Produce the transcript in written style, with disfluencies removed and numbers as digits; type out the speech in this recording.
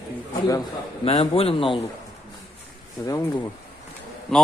Mənim boynumdan olub. Nədən oldu bu?